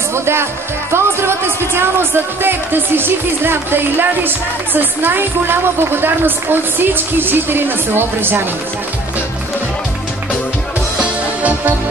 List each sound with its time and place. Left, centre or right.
0.1 s a woman's voice: right
11.0 s music: right